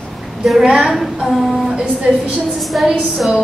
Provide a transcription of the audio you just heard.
The RAM is the efficiency study, so